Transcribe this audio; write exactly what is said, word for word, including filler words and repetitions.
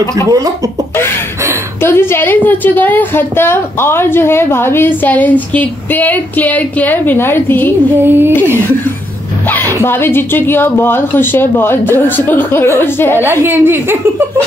बोलो। तो जो चैलेंज हो चुका है खत्म और जो है भाभी इस चैलेंज की clear clear clear winner थी। भाभी जीत चुकी है और बहुत खुश है, बहुत जोश और खरोश है। पहला गेम जीते।